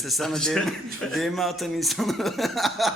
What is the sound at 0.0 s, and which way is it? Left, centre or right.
Speech, centre.